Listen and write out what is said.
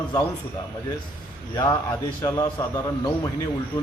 जाऊन सुद्धा, म्हणजे या आदेशाला साधारण 9 महिने उलटून.